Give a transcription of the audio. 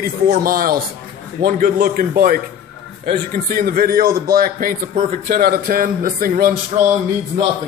84 miles. One good looking bike. As you can see in the video, the black paint's a perfect 10 out of 10. This thing runs strong, needs nothing.